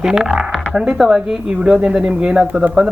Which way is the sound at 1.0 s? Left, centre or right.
Centre.